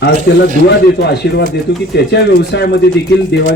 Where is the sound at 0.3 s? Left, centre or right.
Left.